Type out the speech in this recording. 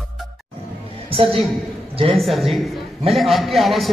Sir जी, Jayant sir जी, मैंने आपकी आवाज।